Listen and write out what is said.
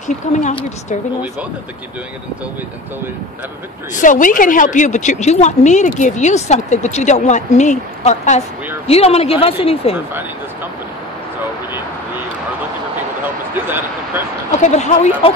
Keep coming out here disturbing us? We both have to keep doing it until we have a victory. So we can help you, but you want me to give you something, but you don't want me or us. You don't want to give us anything. We're fighting this company, so we are looking for people to help us do that and put pressure on them. Okay, but how are you?